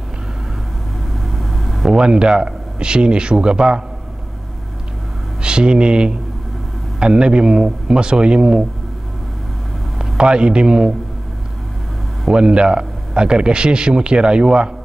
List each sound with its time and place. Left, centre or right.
1.4 s vehicle: centre
1.9 s a man's voice: right
5.4 s a man's voice: right
9.9 s a man's voice: right
12.3 s a man's voice: right